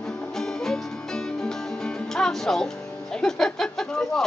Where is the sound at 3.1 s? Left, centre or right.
Centre.